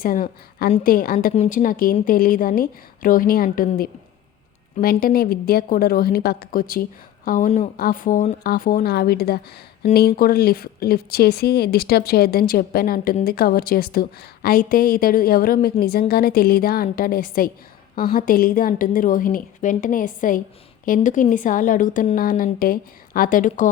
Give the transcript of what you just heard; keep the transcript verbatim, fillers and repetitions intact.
అంతే, అంతకుమించి నాకేం తెలియదు అని రోహిణి అంటుంది. వెంటనే విద్య కూడా రోహిణి పక్కకొచ్చి, అవును ఆ ఫోన్ ఆ ఫోన్ ఆవిడదా, నేను కూడా లిఫ్ట్ లిఫ్ట్ చేసి డిస్టర్బ్ చేయొద్దని చెప్పాను అంటుంది కవర్ చేస్తూ. అయితే ఇతడు ఎవరో మీకు నిజంగానే తెలీదా అంటాడు ఎస్ఐ. ఆహా తెలీదు అంటుంది రోహిణి. వెంటనే ఎస్ఐ, ఎందుకు ఇన్నిసార్లు అడుగుతున్నానంటే అతడు.